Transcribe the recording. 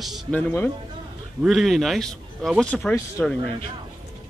Men and women. Really, really nice. What's the price starting range?